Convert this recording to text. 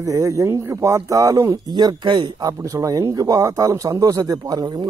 இது எங்கு பார்த்தாலும் இயற்கை அப்படின்னு சொல்றாங்க. எங்கு பார்த்தாலும் சந்தோஷத்தை பாருங்கள்.